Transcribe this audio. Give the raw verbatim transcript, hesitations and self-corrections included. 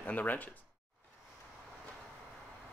And the wrenches.